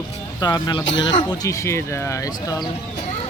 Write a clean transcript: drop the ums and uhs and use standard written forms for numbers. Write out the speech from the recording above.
উদ্যোক্তা মেলা 2025-এর স্টল।